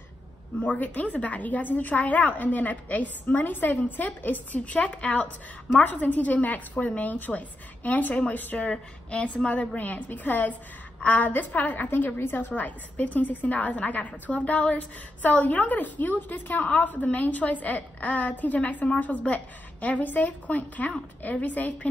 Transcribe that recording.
More good things about it. You guys need to try it out. And then a money-saving tip is to check out Marshalls and TJ Maxx for the Mane Choice and Shea Moisture and some other brands, because this product, I think it retails for like $15, $16, and I got it for $12. So you don't get a huge discount off of the Mane Choice at TJ Maxx and Marshalls, but every save coin count. Every save penny.